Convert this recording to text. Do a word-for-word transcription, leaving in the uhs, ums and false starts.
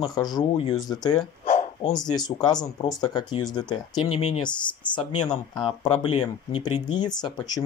Нахожу U S D T. Он здесь указан просто как U S D T. Тем не менее, с, с обменом а, проблем не предвидится. Почему?